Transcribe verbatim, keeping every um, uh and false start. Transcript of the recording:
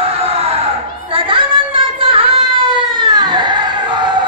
सदानंदाचा हार.